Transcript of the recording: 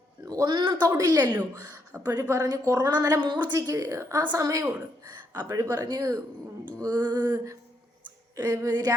ഒന്നും തൊടില്ലല്ലോ. അപ്പോഴ് പറഞ്ഞ് കൊറോണ നല്ല മൂർച്ചയ്ക്ക് ആ സമയമാണ്. അപ്പോഴ് പറഞ്ഞ്.